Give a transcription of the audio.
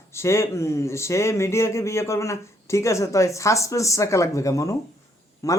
সে মিডিয়াকে বিয়ে করবে না, ঠিক আছে, তাই সাসপেন্স রাখা লাগবে কেমন?